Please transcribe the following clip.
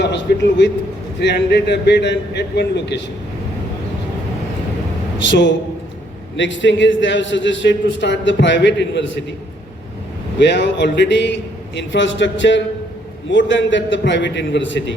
Hospital with 300 bed and at one location. So next thing is they have suggested to start the private university. We have already infrastructure more than that the private university.